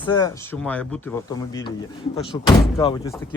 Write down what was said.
Все, що має бути в автомобілі, є. Так що, кого цікавить ось такі.